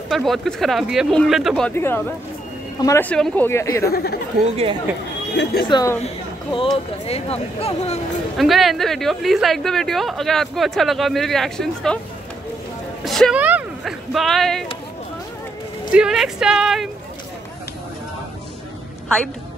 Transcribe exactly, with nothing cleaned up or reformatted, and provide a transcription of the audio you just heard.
पर बहुत कुछ खराब ही है। मूंगलेट तो बहुत ही खराब है। हमारा शिवम खो गया, ये रहा। खो गया है। So खो गए हम कहाँ। I'm gonna end the video. Please like the video अगर आपको अच्छा लगा मेरे रिएक्शंस तो। Shivam, bye. See you next time. Hyped.